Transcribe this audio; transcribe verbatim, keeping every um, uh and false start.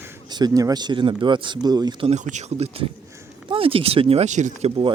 Сьогодні ввечері на бювет особливо ніхто не хоче ходити. Та не тільки сьогодні ввечері таке буває.